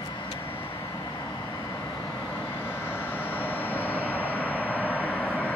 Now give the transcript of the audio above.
(no speech)